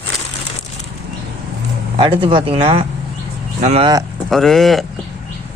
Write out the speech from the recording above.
அடுத்து பார்த்திங்கன்னா நம்ம ஒரு